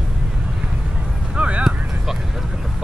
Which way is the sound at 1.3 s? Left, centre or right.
Right.